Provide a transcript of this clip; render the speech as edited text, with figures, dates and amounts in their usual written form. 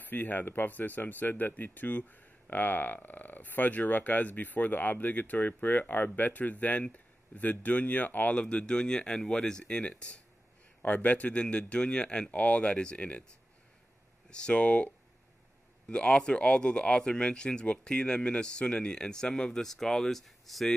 Fiha. The Prophet said that the two Fajr rakahs before the obligatory prayer are better than the dunya, all of the dunya and what is in it. Are better than the dunya and all that is in it. So the author, although the author mentions وَقِيلَ مِنَ السُّنَنِ, and some of the scholars say